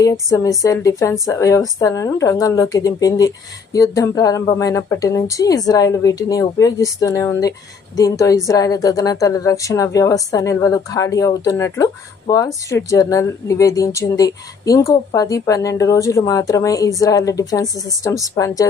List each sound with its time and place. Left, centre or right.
0.0 s a woman's voice: centre